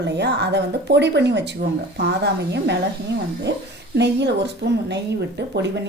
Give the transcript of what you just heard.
இல்லையா, அதை வந்து பொடி பண்ணி வச்சுக்கோங்க. பாதாமையும் மிளகையும் வந்து நெய்யில் ஒரு ஸ்பூன் நெய் விட்டு பொடி பண்ணி.